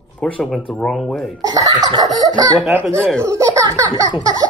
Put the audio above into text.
Portia went the wrong way. What happened there?